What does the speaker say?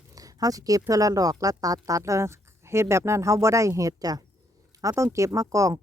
เฮาสิเก็บเทื่อละดอกแล้วตัดตัดแล้วเฮ็ดแบบนั้นเฮาบ่ได้เห็ดจ้ะ เฮาต้องเก็บมากอง